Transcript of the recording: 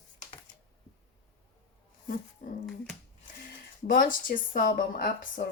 Bądźcie sobą, absolutnie.